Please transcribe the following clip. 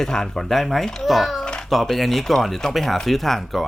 ถ่านก่อนได้ไหมต่อเป็นอันนี้ก่อนเดี๋ยวต้องไปหาซื้อถ่านก่อน